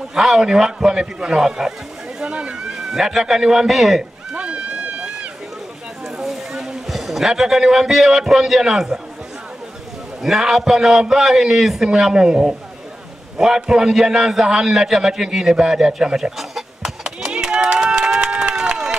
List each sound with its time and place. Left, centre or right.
0.1 s a man's voice: centre
4.3 s run: right
6.0 s speech: centre
10.2 s a man's voice: centre
18.2 s run: right